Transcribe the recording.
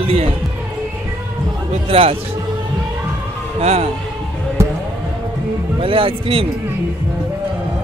दिए रुद्राक्ष। हाँ, पहले आइसक्रीम।